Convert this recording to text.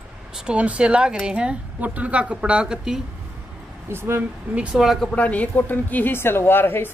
Stone से लाग रहे हैं, कॉटन का कपड़ा कती, इसमें मिक्स वाला कपड़ा नहीं है, कॉटन की ही सलवार है।